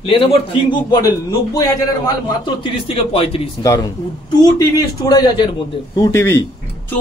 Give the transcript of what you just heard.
লেনোভোর থিংকবুক model, 90,000-এর মাল মাত্র 30 থেকে 35। দারুণ। 2 টিবি স্টোরেজ আছে এর মধ্যে। 2 টিবি।